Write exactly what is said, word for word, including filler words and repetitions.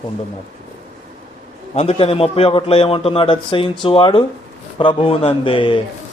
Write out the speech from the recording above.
ఉండున్నట్లు. అందుకని ముప్పై ఒకటిలో ఏమంటున్నాడు? అతిశయించువాడు ప్రభువునందే.